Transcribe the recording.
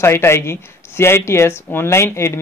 Site आएगी CITS online.